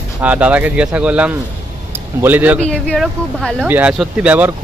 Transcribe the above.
আর দাদাকে জিজ্ঞাসা করলাম, বলে দিল। বিহেভিয়ারও খুব ভালো। হ্যাঁ, সত্যি ব্যবহার।